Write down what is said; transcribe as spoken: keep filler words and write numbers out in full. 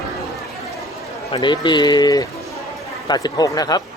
อันนี้ บี แปดสิบหก นะครับ